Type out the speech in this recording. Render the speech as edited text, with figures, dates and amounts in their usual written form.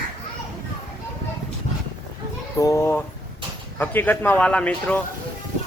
તો હકીકતમાં વાલા મિત્રો.